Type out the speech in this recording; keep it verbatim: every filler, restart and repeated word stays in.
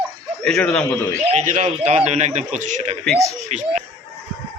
এই জোড়ার দাম কত ভাই? এই যেটাও দাম দেবেন একদম পঁচিশশো টাকা। ফিক্স। ফিক্স।